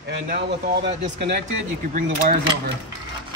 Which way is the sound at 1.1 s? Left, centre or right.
Right.